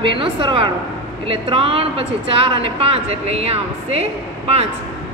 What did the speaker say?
બેનો સરવાળો, એટલે 3 પછી 4 અને 5, એટલે અહીંયા આવશે 5.